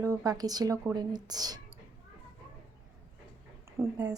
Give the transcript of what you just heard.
বাকি ছিল করে নিচ্ছি। ব্যাস।